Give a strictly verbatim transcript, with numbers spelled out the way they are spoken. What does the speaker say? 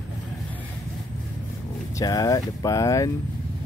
Oh, cat depan.